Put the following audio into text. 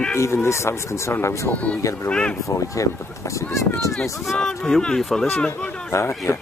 Even this, I was concerned. I was hoping we'd get a bit of rain before we came, but actually this pitch is nice and soft. Beautiful, isn't it? Huh? Yeah.